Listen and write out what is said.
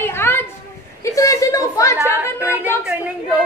आज इतने दिनों बाद जाकर।